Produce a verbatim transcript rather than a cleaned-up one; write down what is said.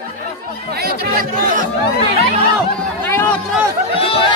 Ayo cepat terus. Ayo, ayo terus.